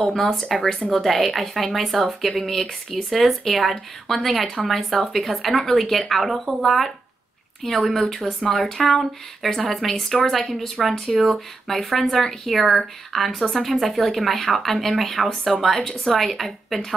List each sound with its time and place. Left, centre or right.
0.0 s speech: centre
15.8 s speech: centre
16.1 s speech: centre